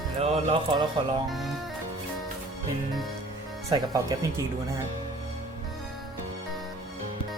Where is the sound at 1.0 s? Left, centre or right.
Centre.